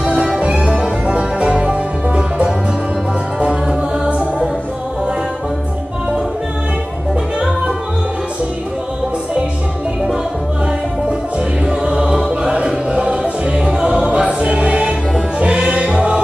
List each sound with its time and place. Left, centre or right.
0.0 s music: right
4.1 s music: right
11.6 s music: right